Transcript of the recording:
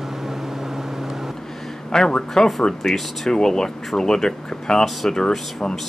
I recovered these two electrolytic capacitors from